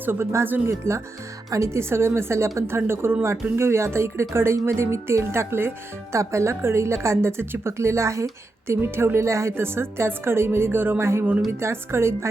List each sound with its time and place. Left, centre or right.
0.0 s speech: right
0.7 s speech: right